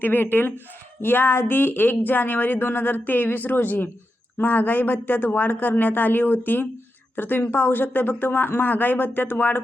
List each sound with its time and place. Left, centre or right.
0.0 s speech: left